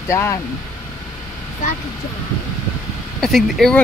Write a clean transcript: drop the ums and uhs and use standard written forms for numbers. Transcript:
Done. Soccer. I think everyone.